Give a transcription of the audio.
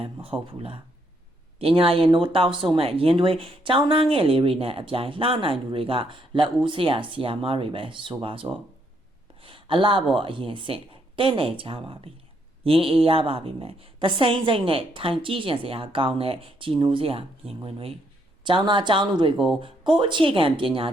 မဟုတ်ဘူးလား။ပညာရင်တို့တောက်ဆုပ်မဲ့ရင်တွေကျောင်းသားငယ်လေးတွေနဲ့အပြိုင်လှနိုင်သူတွေကလက်ဦးဆရာဆရာမတွေပဲဆိုပါစို့။အလှပေါ်အရင်ဆင့်တင့်တယ်ကြပါပြီ။ရင်အေးရပါပြီမယ်။တစိမ့်စိမ့်နဲ့ထိုင်ကြည့်ရှင်စရာကောင်းတဲ့ကြည်နူးစရာမြင်ကွင်းတွေ။ကျောင်းသားကျောင်းသူတွေကိုကိုယ့်အခြေခံပညာ